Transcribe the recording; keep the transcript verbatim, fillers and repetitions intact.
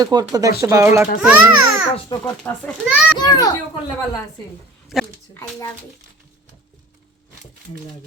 করতে দেখতে ভালো লাগছে। কষ্ট করতেছে। ভিডিও করলে ভালো আছে। I love you.